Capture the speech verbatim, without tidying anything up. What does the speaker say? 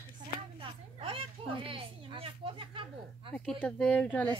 Olha a couve, sim, a minha couve acabou. Aqui tá verde, olha.